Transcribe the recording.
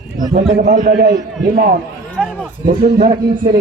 প্রথম থেকে বল বাজায় রিমন, বসুন্ধরা কিংসের।